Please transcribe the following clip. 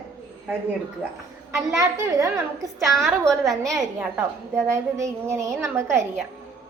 അരിഞ്ഞെടുക്കുക. അല്ലാത്ത വിധം നമുക്ക് സ്റ്റാർ പോലെ തന്നെ അരിയാം കേട്ടോ. ഇത് അതായത് ഇത് ഇങ്ങനെയും നമുക്ക് അരിയാം.